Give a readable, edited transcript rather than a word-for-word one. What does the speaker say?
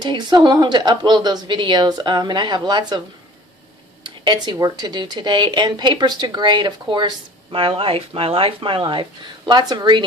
It takes so long to upload those videos, and I have lots of Etsy work to do today and papers to grade, of course. My life, my life, my life. Lots of reading.